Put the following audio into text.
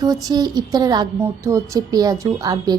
হচ্ছে ইফতারের আগ মুহূর্ত হচ্ছে পেঁয়াজু আর।